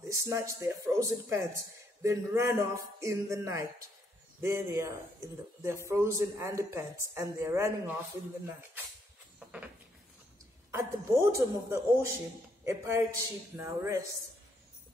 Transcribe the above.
They snatch their frozen pants, then run off in the night. There they are, in their frozen underpants, and they're running off in the night. At the bottom of the ocean, a pirate ship now rests.